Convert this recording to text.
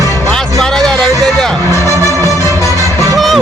Mass Maharaja Raviteja.